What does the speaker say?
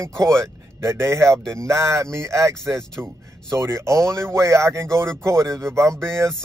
Court that they have denied me access to. So the only way I can go to court is if I'm being